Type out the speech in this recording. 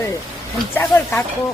한 짝을 갖고.